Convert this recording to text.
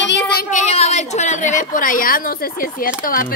Dicen que llevaba el cholo al revés por allá, no sé si es cierto, va,